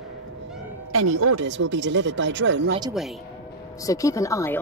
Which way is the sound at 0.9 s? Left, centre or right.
Right.